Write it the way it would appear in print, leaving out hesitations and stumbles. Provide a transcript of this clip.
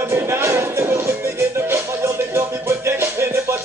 Nine. With the end of my only doggy. And if I